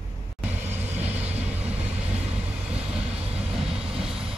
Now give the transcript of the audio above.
(no speech)